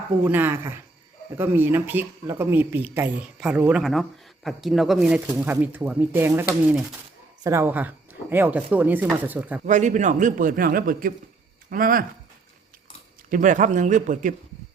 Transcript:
ปูนาค่ะ แล้วก็มีน้ำพริก แล้วก็มีปีกไก่พะโล้นะคะเนาะผักกินเราก็มีในถุงค่ะ มีถั่วมีแตงแล้วก็มีเนี่ย สะเดาค่ะ อันนี้ออกจากตู้อันนี้ซื้อมาสดๆค่ะไว้รีบพี่น้องรีบเปิดพี่น้องรีบเปิดคลิปมามา กินไปครับหนึ่งรีบเปิดคลิป